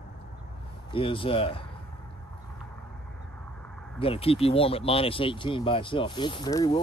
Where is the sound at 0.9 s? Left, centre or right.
Centre.